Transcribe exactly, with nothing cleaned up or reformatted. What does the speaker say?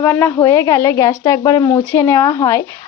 রান্না হয়ে গেলে গ্যাসটা একবারে মুছে নেওয়া হয়।